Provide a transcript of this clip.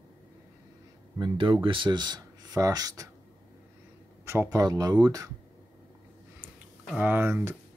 Mindaugas's first proper load, and